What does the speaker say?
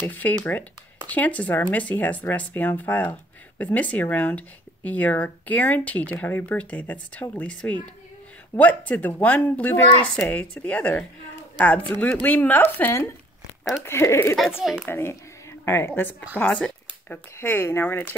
A favorite. Chances are Missy has the recipe on file. With Missy around, you're guaranteed to have a birthday that's totally sweet. What did the one blueberry say to the other? Absolutely muffin. Okay, that's pretty funny. All right, let's pause it. Okay, now we're going to take